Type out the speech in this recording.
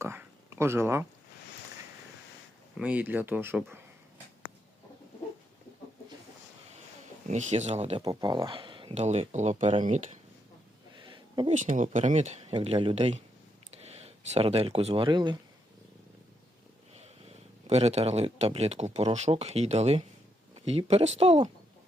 Ожила. Ми її для того, щоб не хизала де попала, дали лоперамід. Обичний лоперамід, як для людей. Сардельку зварили, перетерли таблетку в порошок, їй дали і перестала.